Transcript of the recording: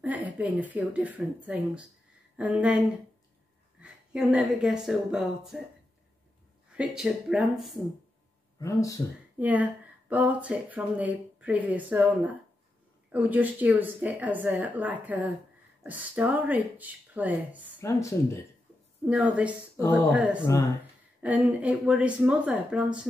It had been a few different things. And then, you'll never guess who bought it. Richard Branson. Branson? Yeah, bought it from the previous owner, who just used it as a storage place. Branson did? No, this other person. Right. And it were his mother, Branson.